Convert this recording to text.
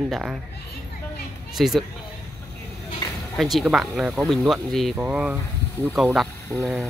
Đã xây dựng. Các anh chị các bạn có bình luận gì, có nhu cầu đặt.